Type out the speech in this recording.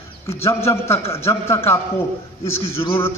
कि जब तक आपको इसकी ज़रूरत।